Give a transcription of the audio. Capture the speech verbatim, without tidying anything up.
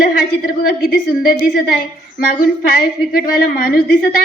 हा चित्र बघा किती सुंदर दिसत आहे. मागून फाय विकेट वाला माणूस दिसत आहे.